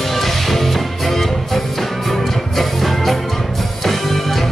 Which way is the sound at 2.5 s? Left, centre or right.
Centre.